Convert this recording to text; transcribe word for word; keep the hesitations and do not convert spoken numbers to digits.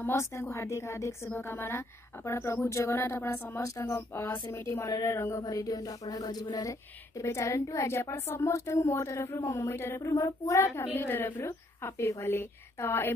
ସମସ୍ତଙ୍କୁ ହାର୍ଦ୍ଦିକ ହାର୍ଦ୍ଦିକ ଶୁଭକାମନା। ଆପଣ ପ୍ରଭୁ ଜଗନ୍ନାଥ ଆପଣ ସମସ୍ତଙ୍କ ସେମିତି ମନରେ ରଙ୍ଗ ଭରି ଦିଅନ୍ତୁ ଆପଣଙ୍କ ଜୀବନରେ। ତେବେ ଚାଲନ୍ତୁ, ଆଜି ଆପଣ ସମସ୍ତଙ୍କୁ ମୋ ତରଫରୁ, ମୋ ମମି ତରଫରୁ, ମୋର ପୁରା ଫ୍ୟାମିଲି ତରଫରୁ ହାପି ହୋଲି। ତ।